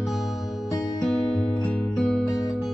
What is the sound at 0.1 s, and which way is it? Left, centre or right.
Music, centre.